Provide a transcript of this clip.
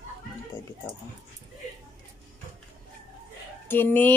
Hintay bitaw ha. Kini.